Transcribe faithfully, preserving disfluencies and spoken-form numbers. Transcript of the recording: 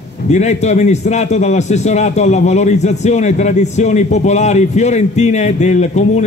Diretto e amministrato dall'assessorato alla valorizzazione e tradizioni popolari fiorentine del Comune.